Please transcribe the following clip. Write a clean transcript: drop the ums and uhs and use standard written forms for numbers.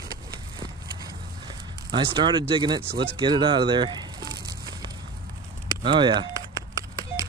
I started digging it, so let's get it out of there. Oh yeah.